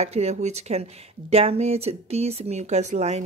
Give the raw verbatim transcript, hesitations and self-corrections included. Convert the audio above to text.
Bacteria which can damage this mucus lining.